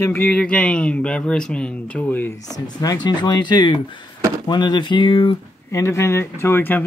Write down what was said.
Computer game by Brissman Toys since 1922. One of the few independent toy companies.